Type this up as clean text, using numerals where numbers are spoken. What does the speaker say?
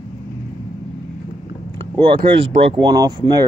Or I could have just broke one off from there.